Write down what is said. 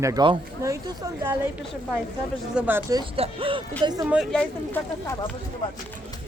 Innego. No i tu są dalej, proszę Państwa, proszę zobaczyć. Tutaj są moje, ja jestem taka sama, proszę zobaczyć.